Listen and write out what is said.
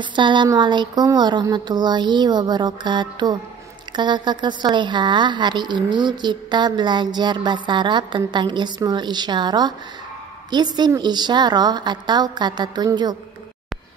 Assalamualaikum warahmatullahi wabarakatuh. Kakak-kakak soleha, hari ini kita belajar bahasa Arab tentang ismul isyarah, isim isyarah atau kata tunjuk.